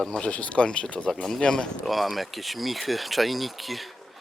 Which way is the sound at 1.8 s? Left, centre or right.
Centre.